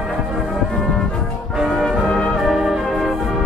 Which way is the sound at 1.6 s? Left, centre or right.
Centre.